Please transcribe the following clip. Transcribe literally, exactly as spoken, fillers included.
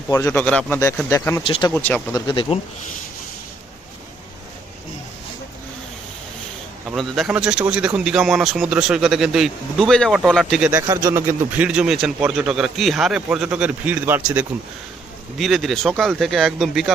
পর্যটকেরা। আপনার দেখা দেখানোর চেষ্টা করছি আপনাদেরকে, দেখুন, আপনাদের দেখানোর চেষ্টা করছি। দেখুন, দীঘা মোহনা সমুদ্র সৈকতে কিন্তু এই ডুবে যাওয়া ট্রলারটিকে দেখার জন্য কিন্তু ভিড় জমিয়েছেন পর্যটকেরা। কি হারে পর্যটকের ভিড় বাড়ছে দেখুন, ধীরে ধীরে সকাল থেকে একদম বিকাল।